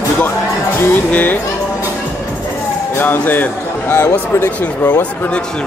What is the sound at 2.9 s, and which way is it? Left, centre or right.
Speech, left.